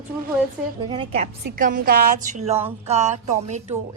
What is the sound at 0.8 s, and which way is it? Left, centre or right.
A woman's voice, centre.